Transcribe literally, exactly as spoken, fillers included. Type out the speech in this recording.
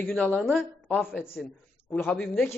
Günahlarını affetsin. Kul Habibim de ki.